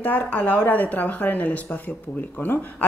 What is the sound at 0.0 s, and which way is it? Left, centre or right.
Speech, left.